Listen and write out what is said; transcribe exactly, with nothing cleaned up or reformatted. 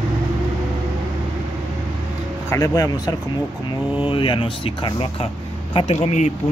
Acá les voy a mostrar cómo, cómo diagnosticarlo acá. Acá tengo mi punto.